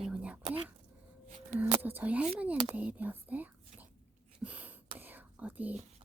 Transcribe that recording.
배우냐고요? 아, 저 저희 할머니한테 배웠어요. 네. 어디?